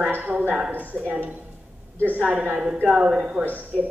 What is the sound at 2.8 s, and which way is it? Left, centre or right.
Speech, centre.